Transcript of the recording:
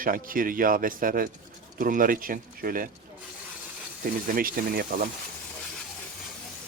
Kir, yağ vesaire durumları için şöyle temizleme işlemini yapalım.